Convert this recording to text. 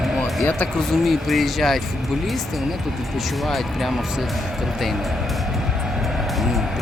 От, я так розумію, приїжджають футболісти, вони тут відпочивають прямо в цих контейнерах. Ну,